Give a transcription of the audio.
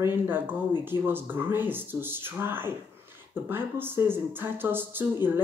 Praying that God will give us grace to strive. The Bible says in Titus 2:11.